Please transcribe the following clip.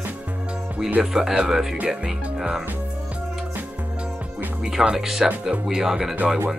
We live forever, if you get me. We can't accept that we are going to die one